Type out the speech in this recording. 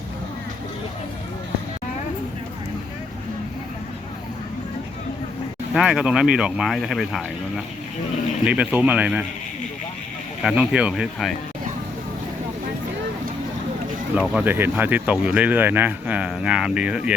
ใช่ก็ตรงนั้นมีดอกไม้จะให้ไปถ่ายนั่นนะ อันนี้เป็นซุ้มอะไรไหม การท่องเที่ยวของประเทศไทย เราก็จะเห็นพระอาทิตย์ตกอยู่เรื่อยๆนะงามดีเย็น